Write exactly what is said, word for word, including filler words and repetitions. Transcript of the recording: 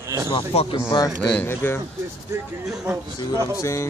It's my fucking birthday, nigga. See what I'm saying?